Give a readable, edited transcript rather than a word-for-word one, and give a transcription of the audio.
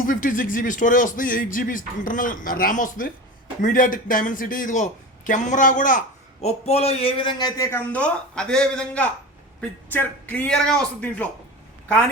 256 GB storage వస్తుంది, 8 GB internal RAM వస్తుంది. MediaTek Dimensity. ఇదిగో కెమెరా కూడా ఒప్పోలో ఏ విధంగా అయితే ఉందో అదే విధంగా పిక్చర్ క్లియర్గా వస్తుంది దీంట్లో. కానీ.